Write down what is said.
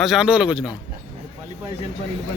చాలా రోజులకు వచ్చినావు.